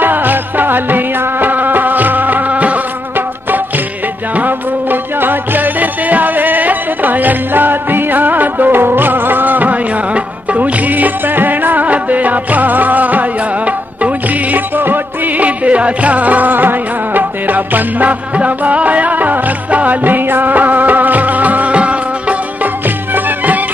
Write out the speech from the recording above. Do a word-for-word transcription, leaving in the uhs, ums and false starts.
सालियां। ते जामू जा चढ़ आवे तू अल्लाह दियां दो आया, तुझी पैना दिया पाया, तुझी पोटी दिया साया, तेरा बंदा सवाया सालियां।